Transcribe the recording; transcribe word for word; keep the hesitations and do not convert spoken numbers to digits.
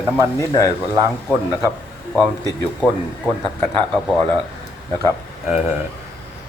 น้ำมันนิดหน่อยล้างก้นนะครับพอมันติดอยู่ก้นก้นกระทะก็พอแล้วนะครับเออ